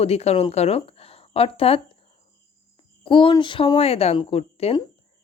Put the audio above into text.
অধিকরণ কারক, অর্থাৎ কোন সময়ে দান করতেন।